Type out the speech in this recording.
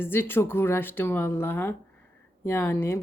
Çok uğraştım vallahi. Yani.